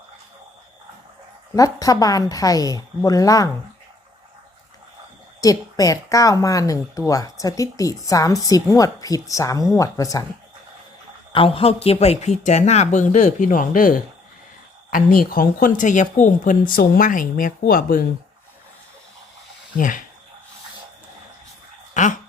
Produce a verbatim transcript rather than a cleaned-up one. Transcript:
รัฐบาลไทยบนล่าง เจ็ดแปดเก้ามาหนึ่งตัว สถิติสามสิบงวดผิดสามงวดประสัน เอาเฮาเก็บไว้พิจารณาเบิงเด้อพี่น้องเด้อ อันนี้ของคนชัยภูมิเพิ่นส่งมาให้แม่ครัวเบิง เนี่ย เอา